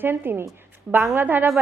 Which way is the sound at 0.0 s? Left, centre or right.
Right.